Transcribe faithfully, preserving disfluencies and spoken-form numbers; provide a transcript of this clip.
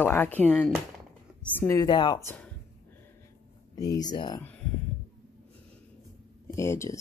I can smooth out these uh, edges.